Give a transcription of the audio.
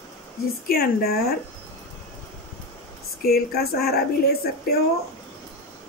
जिसके अंदर स्केल का सहारा भी ले सकते हो।